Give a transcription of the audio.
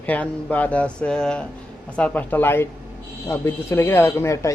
Fan বা 4-5টা light, বিদ্যুৎ চলে গেলে এরকমই একটা।